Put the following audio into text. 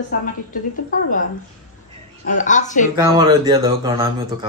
আমাকে একটু দিতে পারবা? আর আছে আমারও দিয়ে দাও, কারণ আমিও তো।